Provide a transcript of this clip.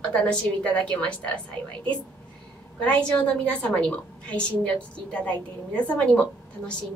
お楽しみいただけましたら幸いです。ご来場の皆様にも、配信でお聴きいただいている皆様にも楽しん